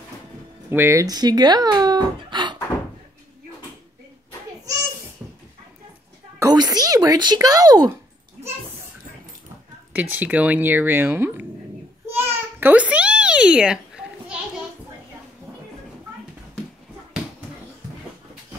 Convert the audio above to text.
Where'd she go? Go see, where'd she go? Did she go in your room? Yeah. Go see!